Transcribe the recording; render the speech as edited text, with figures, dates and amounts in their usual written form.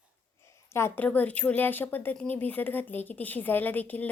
रात्रभर छोले अशा पद्धतीने भिजत घातले की ते शिजायला देखील.